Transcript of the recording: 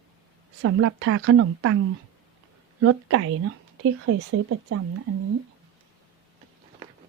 สำหรับทาขนมปัง รสไก่เนาะที่เคยซื้อประจำนะอันนี้